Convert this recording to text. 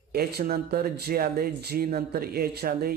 H नंतर जी आले, जी नंतर एच आले.